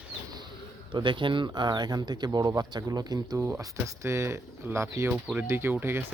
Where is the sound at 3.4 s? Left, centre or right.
Right.